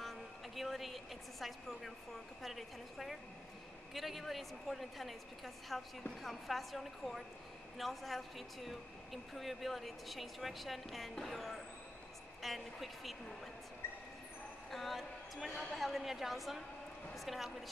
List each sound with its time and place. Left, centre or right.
0.0 s a woman's voice: centre
13.8 s train: left
14.7 s a woman's voice: centre